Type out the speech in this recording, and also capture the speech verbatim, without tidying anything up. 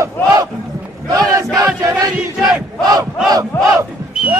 Hop! Kdo neskáče, není Čech! Hop, hop, hop!